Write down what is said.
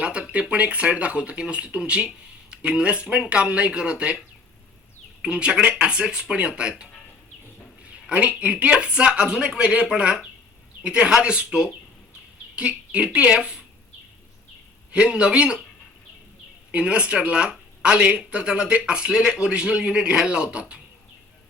तर ते पण एक साईड दाखवतं की नुसती तुमची इन्व्हेस्टमेंट काम नाही करत आहे, तुमच्याकडे ॲसेट्स पण येत आहेत. आणि ETFचा अजून एक वेगळेपणा इथे हा दिसतो की ETF हे नवीन इन्व्हेस्टरला आले तर त्यांना ते असलेले ओरिजिनल युनिट घ्यायला लावतात.